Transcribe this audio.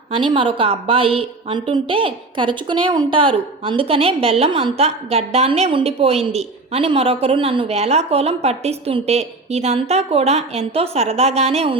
అని మరొక అబ్బాయి అంటుంటే, కరుచుకునే ఉంటారు, అందుకనే బెల్లం అంత గడ్డాన్నే ఉండిపోయింది అని మరొకరు నన్ను వేళాకోళం పట్టిస్తుంటే ఇదంతా కూడా ఎంతో సరదాగానే.